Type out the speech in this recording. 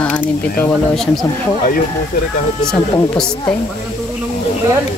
6, 7, 8, 9, 10. Ayun po sir, kahit 10 poste.